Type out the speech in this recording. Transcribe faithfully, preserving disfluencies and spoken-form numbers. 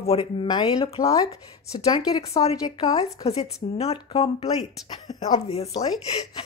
What it may look like. So don't get excited yet, guys, because it's not complete, obviously.